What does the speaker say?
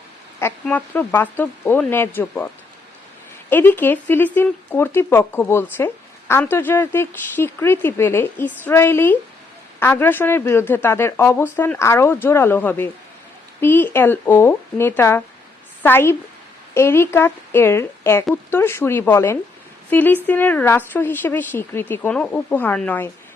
একমাত্র বাস্তব ও ন্যায্য পথ। এদিকে ফিলিস্তিন কর্তৃপক্ষ বলছে, আন্তর্জাতিক স্বীকৃতি পেলে ইসরায়েলি আগ্রাসনের বিরুদ্ধে তাদের অবস্থান আরও জোরালো হবে। পিএলও নেতা সাইব এরিকাত এর এক উত্তরসূরি বলেন, ফিলিস্তিনের রাষ্ট্র হিসেবে স্বীকৃতি কোনো উপহার নয়।